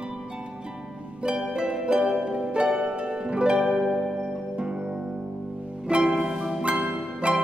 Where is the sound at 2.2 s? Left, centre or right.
Right.